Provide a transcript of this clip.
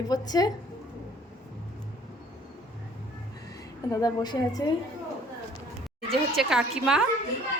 পড়ছে, দাদা বসে আছে। এই যে হচ্ছে কাকিমা।